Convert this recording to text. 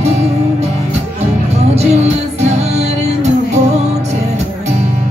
I called you last night in the hotel.